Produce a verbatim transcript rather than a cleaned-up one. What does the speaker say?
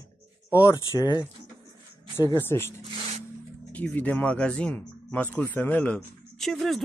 Orice se găsește. Kiwi de magazin, mascul femelă, ce vreți.